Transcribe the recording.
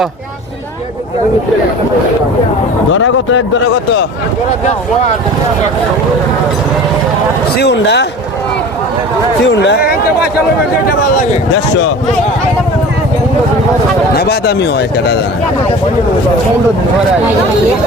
ধরা কত? এক ধরা কত? সিউন্ডা সিউন্ডা 150 না বাদামি হয় কেটা জানে।